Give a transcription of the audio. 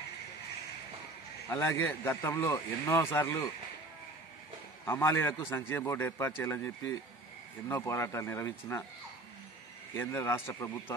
అలాగే గతంలో ఎన్నోసార్లు హమాలీలకు సంక్షేమ బోర్డు ఏర్పాటు చేయాలని చెప్పి ఎన్నో పోరాటాలు నిర్వహించిన కేంద్ర రాష్ట్ర ప్రభుత్వాలు.